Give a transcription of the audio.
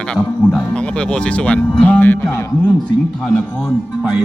กับผู้ใด ของอำเภอโพธิ์ศรีสุวรรณ ห่างจากเมืองสิงธานครไป